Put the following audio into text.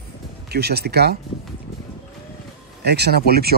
Και ουσιαστικά έχεις ένα πολύ πιο